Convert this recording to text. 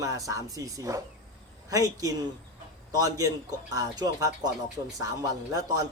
มา3 ซีซี ให้กิน ตอนเย็น ช่วงพักก่อนออกชน 3 วัน และตอน